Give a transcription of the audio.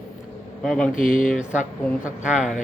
เพราะบางทีซักพงซักผ้าอะไร